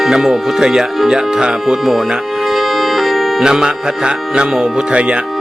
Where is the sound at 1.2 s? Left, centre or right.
Centre.